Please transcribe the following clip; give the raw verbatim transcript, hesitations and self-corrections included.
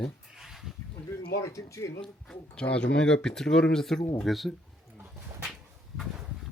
저 아주머니가 비틀거리면서 들고 오겠어요?